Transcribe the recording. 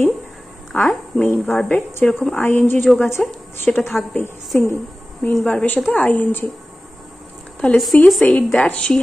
আর main ভার্বের যেরকম ING যোগ আছে সেটা থাকবেই, সিঙ্গিং মেইন ভার্বের সাথে আইএনজি। তাহলে she said that she